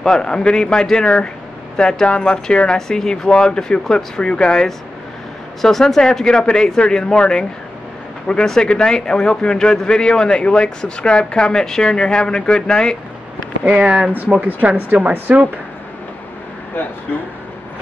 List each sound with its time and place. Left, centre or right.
0.0 s a man's voice: centre
13.7 s speech: centre
14.4 s speech: right